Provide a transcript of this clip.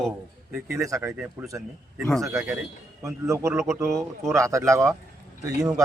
हो, ते केले सकाळी ते पोलिसांनी, त्यांनी सकाळी केले, पण लवकर लवकर तो चोर हातात लागावा तर येऊन.